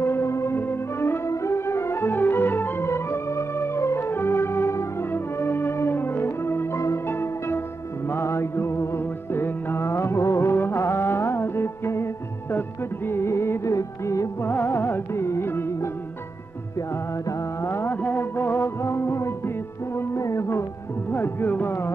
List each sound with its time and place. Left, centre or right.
0.0 s music: left
14.4 s music: left
17.6 s music: left
18.6 s music: left
21.1 s music: left